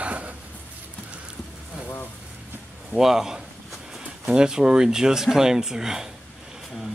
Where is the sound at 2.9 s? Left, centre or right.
Centre.